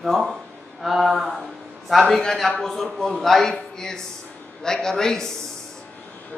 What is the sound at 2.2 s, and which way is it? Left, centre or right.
A man's voice, centre.